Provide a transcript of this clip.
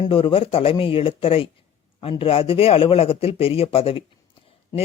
ஒருவர் தலைமை எழுத்தரை. அன்று அதுவே அலுவலகத்தில் பெரிய பதவி.